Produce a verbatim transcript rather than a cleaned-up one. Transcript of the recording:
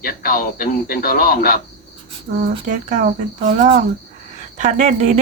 เจ็ดเก้าเป็นเป็นตัวรองครับ อ๋อเจ็ดเก้าเป็นตัวรอง ถ้าเน้นนี่